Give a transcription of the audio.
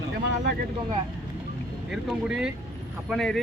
நல்லா கேட்டுக்கோங்க. இருக்கங்குடி, அப்பனேரி.